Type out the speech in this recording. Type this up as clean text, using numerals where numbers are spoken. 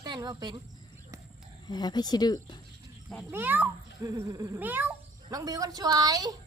เต้นว่าเป็น ไผสิดื้อ บิว บิว น้องบิวคนช่วย